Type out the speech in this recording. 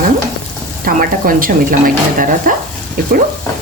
టమాటా కొంచెం ఇట్లా మగ్గిన తర్వాత ఇప్పుడు